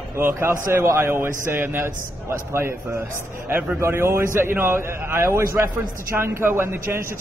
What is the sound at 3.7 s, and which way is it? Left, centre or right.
A man's voice, right.